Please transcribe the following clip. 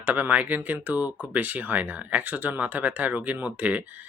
তবে মাইগ্রেন কিন্তু খুব বেশি হয় না। ১০০ জন মাথা ব্যথা রোগীর মধ্যে